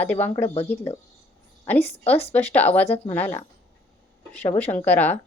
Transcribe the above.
महादेवांकडे बघितलं आणि अस्पष्ट आवाजात म्हणाला, शंभूशंकरा.